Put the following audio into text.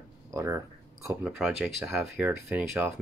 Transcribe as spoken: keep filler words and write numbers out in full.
Other couple of projects I have here to finish off.